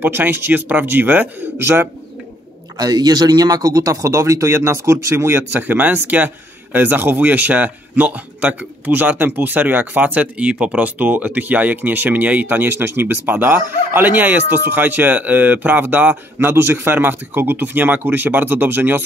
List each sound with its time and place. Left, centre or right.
0.0 s speech: right
1.6 s speech: right
3.8 s speech: right
10.8 s speech: right
12.7 s speech: right
16.3 s a man's voice: right